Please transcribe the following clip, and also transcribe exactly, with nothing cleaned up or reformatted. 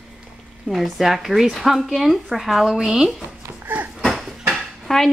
There's Zachary's pumpkin for Halloween. Hi,